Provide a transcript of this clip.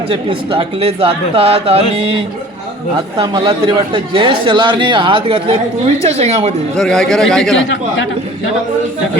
चे पीस टाकले जातात आणि आता मला तरी वाटतं जयेश शेलारने हात घातले तुरीच्या शेंगामध्ये. जर काय करा, काय करा.